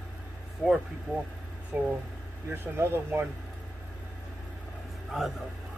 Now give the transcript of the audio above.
Four people. So here's another one. Another one.